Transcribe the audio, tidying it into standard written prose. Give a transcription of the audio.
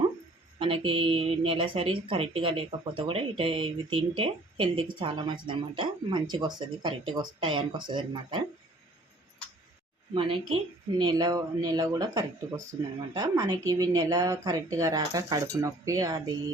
మనకి నెలసరి కరెక్ట్గా లేకపోతే కూడా ఇవి తింటే హెల్త్కి చాలా మంచిది అనమాట. మంచిగా వస్తుంది, కరెక్ట్గా వస్తుంది, టయానికి వస్తుంది అనమాట. మనకి నెల నెల కూడా కరెక్ట్గా వస్తుంది అనమాట. మనకి ఇవి నెల కరెక్ట్గా రాక కడుపు నొప్పి అది.